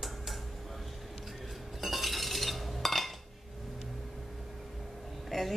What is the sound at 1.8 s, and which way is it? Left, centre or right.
Cutlery, centre.